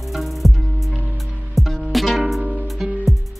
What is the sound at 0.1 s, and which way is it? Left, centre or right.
Music, centre.